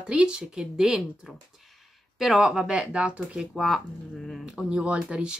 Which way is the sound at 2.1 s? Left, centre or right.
Centre.